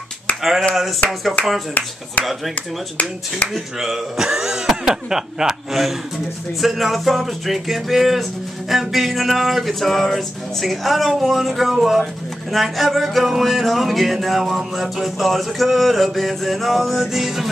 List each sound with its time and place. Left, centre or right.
0.4 s speech: centre
2.5 s speech: left
3.5 s speech: centre